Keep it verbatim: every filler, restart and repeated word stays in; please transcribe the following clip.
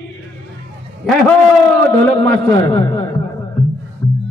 जय हो ढोलक मास्टर.